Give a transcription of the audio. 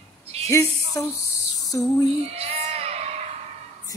'Tis so sweet.